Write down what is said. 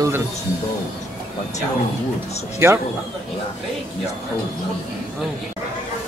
Cups and bowls by turning wood such as oak or ash in his pole manner. Oh.